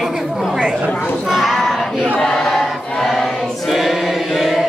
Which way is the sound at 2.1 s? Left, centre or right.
Centre.